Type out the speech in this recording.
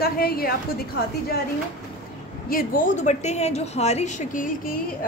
है ये आपको दिखाती जा रही हूँ। ये वो दुपट्टे हैं जो हारिस शकील की।